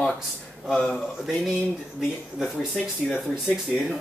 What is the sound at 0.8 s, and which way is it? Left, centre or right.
Speech, centre.